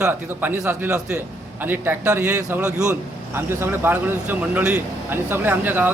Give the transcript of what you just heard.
तिथं पाणी साचलेलं असते आणि ट्रॅक्टर हे सगळं घेऊन आमचे सगळे बाळगणेश मंडळी आणि सगळे आमच्या गावात.